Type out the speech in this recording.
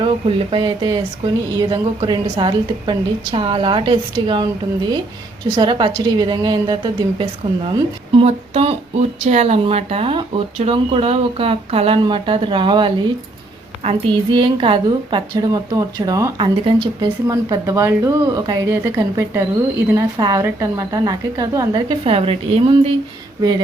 ఒక ఉల్లిపాయ అయితే వేసుకొని ఈ విధంగా ఒక 2 సార్లు తిప్పండి, చాలా టేస్టీగా ఉంటుంది. చూసారా, పచ్చడి ఈ విధంగా అయిన తర్వాత దింపేసుకుందాం. మొత్తం ఊడ్చేయాలన్నమాట. ఊడ్చడం కూడా ఒక కళ అనమాట, అది రావాలి. అంత ఈజీ ఏం కాదు పచ్చడి మొత్తం ఊడ్చడం. అందుకని చెప్పేసి మన పెద్దవాళ్ళు ఒక ఐడియా అయితే కనిపెట్టారు. ఇది నా ఫేవరెట్ అనమాట. నాకే కాదు అందరికీ ఫేవరెట్. ఏముంది, వేడి.